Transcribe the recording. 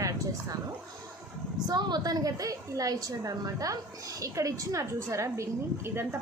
Add చేస్తాను. So మొత్తానికైతే ఇలా ఇచ్చాడు అనమాట. ఇక్కడ ఇచ్చినారు చూసారా బిగినింగ్, ఇదంతా.